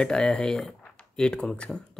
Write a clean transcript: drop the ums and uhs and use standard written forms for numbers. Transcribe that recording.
आया है 8 कॉमिक्स का। तो।